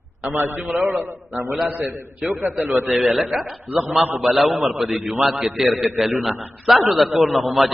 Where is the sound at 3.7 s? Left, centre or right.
Right.